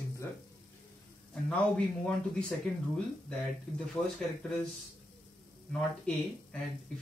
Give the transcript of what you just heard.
Simpler. And now we move on to the second rule, that if the first character is not A and if